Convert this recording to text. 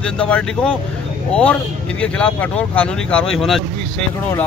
जनता party को और इनके खिलाफ कठोर कानूनी कार्रवाई होना चाहिए। सैकड़ों।